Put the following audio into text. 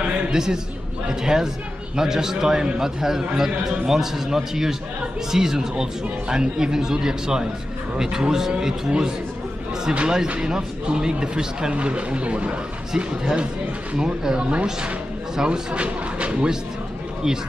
It has not just time, not months, not years, seasons also, and even zodiac signs. It was civilized enough to make the first calendar in the world. See, it has north, south, west, east.